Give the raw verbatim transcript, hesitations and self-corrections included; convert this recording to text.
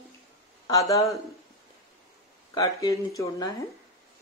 आधा काट के निचोड़ना है।